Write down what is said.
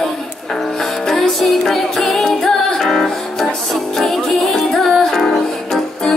다시 끓기도 시키기도.